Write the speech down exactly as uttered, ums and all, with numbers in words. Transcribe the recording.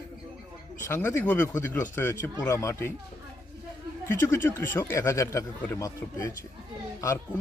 সাংঘাতিকভাবে ক্ষতিগ্রস্ত হয়েছে পুরা মাঠেই। কিছু কিছু কৃষক এক হাজার টাকা করে মাত্র পেয়েছে, আর কোনো।